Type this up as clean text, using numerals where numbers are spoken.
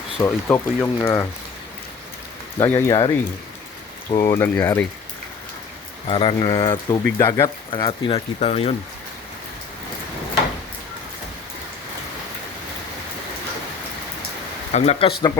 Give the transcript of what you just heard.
So ito po yung nangyayari o nangyari. Parang tubig dagat ang ating nakita ngayon. Ang lakas ng